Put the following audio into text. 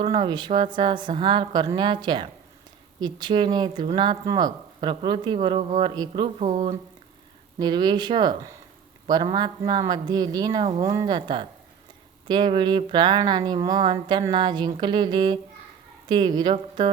विश्वाचा संहार करण्याच्या इच्छेने त्रिगुणात्मक प्रकृतीबरोबर एकरूप होऊन निर्विशेष परमात्म्यामध्ये लीन होऊन जातात. त्यावेळी प्राण आणि मन त्यांना जिंकलेले ते विरक्त.